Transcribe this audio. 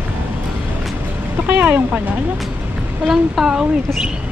Ito kaya yung kanal? Walang tao eh. Kasi